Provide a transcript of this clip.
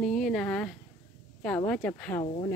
นี้นะคะ กะว่าจะเผานะ